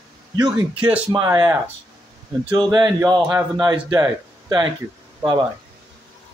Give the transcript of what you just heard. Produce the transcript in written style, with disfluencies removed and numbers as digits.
You can kiss my ass. Until then, y'all have a nice day. Thank you. Bye-bye.